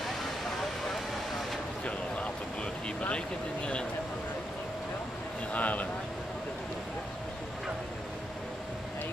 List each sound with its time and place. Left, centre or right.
5.5 s speech: left